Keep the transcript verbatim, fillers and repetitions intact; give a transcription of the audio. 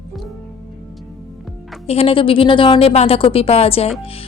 এখানে তো বিভিন্ন ধরনের বাঁধাকপি পাওয়া যায়।